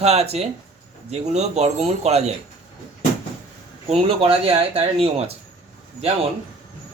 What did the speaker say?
আছে যেগুলো বর্গমূল করা যায়। কোনগুলো করা যায় তার একটা নিয়ম আছে। যেমন